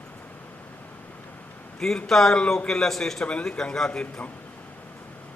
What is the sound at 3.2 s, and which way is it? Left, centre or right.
Speech, left.